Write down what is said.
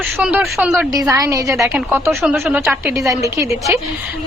সুন্দর সুন্দর ডিজাইন, এই যে দেখেন কত সুন্দর সুন্দর চারটি ডিজাইন দেখিয়ে দিচ্ছি।